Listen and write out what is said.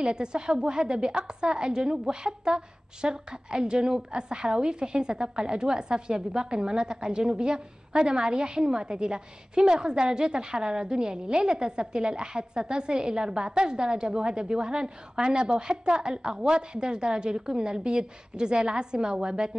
السحب، وهذا بأقصى الجنوب وحتى شرق الجنوب الصحراوي، في حين ستبقى الأجواء صافية بباقي المناطق الجنوبية، وهذا مع رياح معتدلة. فيما يخص درجات الحرارة الدنيا لليلة السبت إلى الأحد ستصل إلى 14 درجة، وهذا بوهران وعنابة وحتى الأغواط، 11 درجة لكل من البيض، الجزائر العاصمة وباتنة.